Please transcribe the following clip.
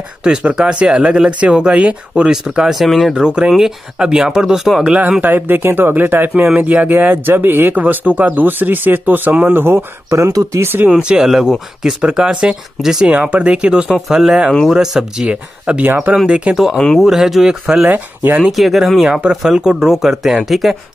तो इस प्रकार से अलग अलग से होगा ये, और इस प्रकार से हम इन्हें ड्रॉ करेंगे। अब यहाँ पर दोस्तों अगला हम टाइप देखें तो अगले टाइप में हमें दिया गया है जब एक वस्तु का दूसरी से तो संबंध हो परंतु तीसरी उनसे अलग हो। किस प्रकार से, जैसे यहाँ पर देखिए दोस्तों फल है, अंगूर है, सब्जी है। अब यहाँ पर हम देखें तो अंगूर है जो एक फल है, यानी कि अगर हम यहाँ पर फल को ड्रॉ करते हैं, ठीक है,